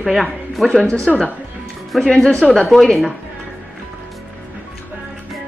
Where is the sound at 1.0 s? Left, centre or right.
Centre.